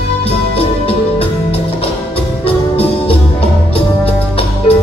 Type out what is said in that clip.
(no speech)